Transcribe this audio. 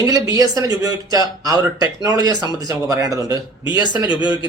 എങ്കിലും BSNL ഉപയോഗിച്ച ആ ഒരു ടെക്നോളജിയെ സംബന്ധിച്ച് നമുക്ക് പറയേണ്ടതുണ്ട്. BSNL ഉപയോഗിക്കുന്ന